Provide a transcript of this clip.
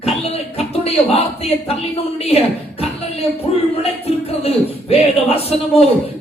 கல்லறை கர்த்தருடைய வார்த்தையை தள்ளினுடைய கல்லறையிலே புல் முளைத்திருக்கிறது. வேத வசனமோ.